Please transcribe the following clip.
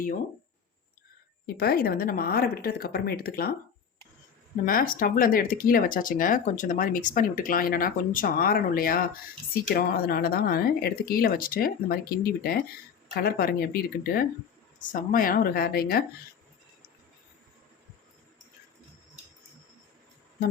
இப்போ இதை வந்து நம்ம ஆற விட்டுறதுக்கப்புறமே எடுத்துக்கலாம். நம்ம ஸ்டவ்லேருந்து எடுத்து கீழே வச்சாச்சுங்க. கொஞ்சம் இந்த மாதிரி மிக்ஸ் பண்ணி விட்டுக்கலாம். என்னென்னா கொஞ்சம் ஆறணும் இல்லையா சீக்கிரம், அதனால தான் நான் எடுத்து கீழே வச்சுட்டு இந்த மாதிரி கிண்டி விட்டேன். கலர் பாருங்கள் எப்படி இருக்குன்ட்டு. செம்மையான ஒரு ஹேர் டைங்க.